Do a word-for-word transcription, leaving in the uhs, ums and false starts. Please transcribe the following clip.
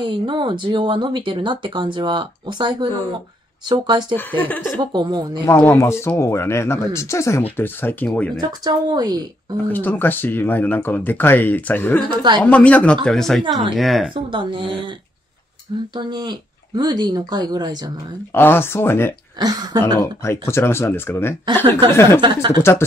の需要は伸びてるなって感じは、お財布の紹介してってすごく思うね。まあまあまあ、そうやね。なんかちっちゃい財布持ってる人最近多いよね。めちゃくちゃ多い。うん。なんか一昔前のなんかのでかい財布長財布あんま見なくなったよね、最近ね。そうだね。本当に、ムーディーの回ぐらいじゃない？ああ、そうやね。あの、はい、こちらの人なんですけどね。ちょっとごちゃっと。